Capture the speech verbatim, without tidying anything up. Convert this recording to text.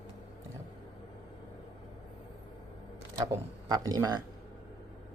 นะครับ ถ้าผมปรับอันนี้มา